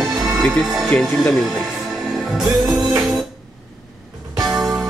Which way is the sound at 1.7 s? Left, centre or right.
Centre.